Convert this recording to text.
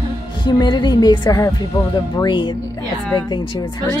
Humidity makes it hard for people to breathe. That's a big thing too. It's hard.